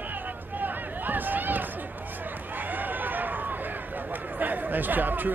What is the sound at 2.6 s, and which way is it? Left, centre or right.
Run, right.